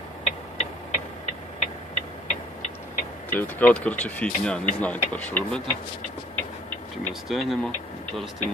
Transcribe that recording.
Та й така от, коротше, фігня, не знаю тепер, що робити. Чи ми встигнемо. Зараз ти.